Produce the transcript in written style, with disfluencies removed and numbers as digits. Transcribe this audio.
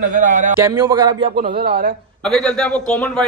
नजर आ रहा है, कैमियो वगैरह भी आपको नजर आ रहा है। आगे चलते हैं, आपको कॉमन।